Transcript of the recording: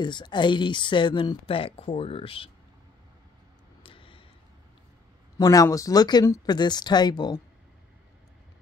Is 87 fat quarters. When I was looking for this table,